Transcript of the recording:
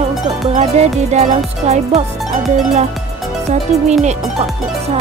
Untuk berada di dalam skybox adalah 1 minit 40 saat.